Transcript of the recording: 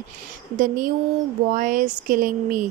The New Boy's Killing Me.